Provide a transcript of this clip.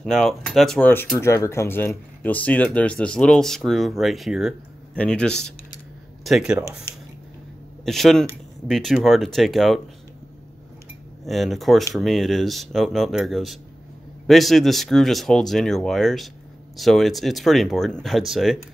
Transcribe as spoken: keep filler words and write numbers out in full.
Now, that's where our screwdriver comes in. You'll see that there's this little screw right here, and you just take it off. It shouldn't be too hard to take out, and of course for me it is. Oh, no, there it goes. Basically, the screw just holds in your wires, so it's, it's pretty important, I'd say.